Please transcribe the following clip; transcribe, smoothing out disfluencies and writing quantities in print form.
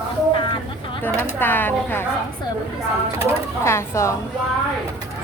น้ำตาลนะคะ ตัวน้ำตาลค่ะ สองเสริมก็คือ2ช้อน ค่ะสอง